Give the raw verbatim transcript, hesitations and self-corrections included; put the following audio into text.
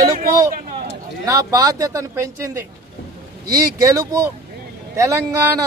గెలుపు నా బాధ్యతను పెంచింది. ఈ గెలుపు తెలంగాణ.